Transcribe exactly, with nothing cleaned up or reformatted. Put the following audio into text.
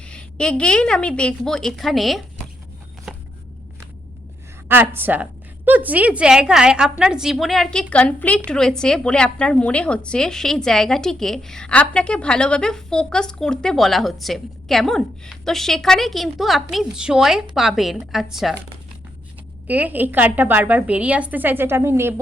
Again আমি দেখব এখানে। আচ্ছা, তো যে জায়গায় আপনার জীবনে আর কি কনফ্লিক্ট রয়েছে বলে আপনার মনে হচ্ছে, সেই জায়গাটিকে আপনাকে ভালোভাবে ফোকাস করতে বলা হচ্ছে, কেমন? তো সেখানে কিন্তু আপনি জয় পাবেন। আচ্ছা, ওকে, এই কার্ডটা বারবার বেরিয়ে আসতে চাই, যেটা আমি নেব।